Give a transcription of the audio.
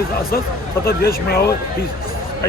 असंच सतत यश मिळावं ही.